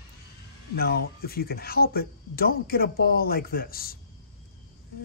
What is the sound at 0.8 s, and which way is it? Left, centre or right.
Speech, left.